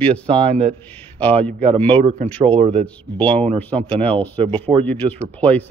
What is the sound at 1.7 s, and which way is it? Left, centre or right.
Speech, right.